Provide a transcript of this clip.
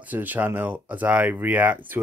To the channel as I react to